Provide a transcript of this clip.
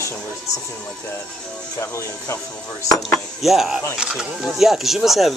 Where something like that got really uncomfortable very suddenly. Yeah. Funny too. Yeah, because you must have.